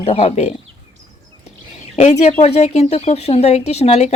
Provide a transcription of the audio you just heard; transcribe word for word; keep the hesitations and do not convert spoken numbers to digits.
হবে। এই যে পর্যায়ে কিন্তু খুব সুন্দর একটি সোনালি।